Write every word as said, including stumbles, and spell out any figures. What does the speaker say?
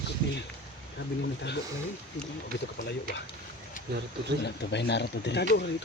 Grabe ni nagtago lang. Dito ka palayo ba? Naruto rin. Wala to ba naruto diri. Tago ra dito.